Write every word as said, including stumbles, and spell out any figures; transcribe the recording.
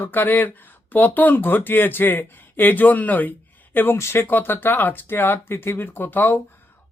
সরকারের পতন ঘটিয়েছে এজন্যই। এবং সে কথাটা আজকে আর পৃথিবীর কোথাও।